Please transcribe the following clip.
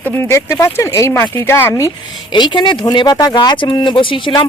দেখতে পাচ্ছেন, এই মাটিটা আমি এইখানে ধনেপাতা গাছ বসিয়েছিলাম।